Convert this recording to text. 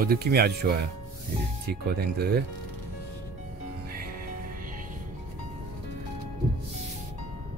느낌이 아주 좋아요. 예, D컷 핸들.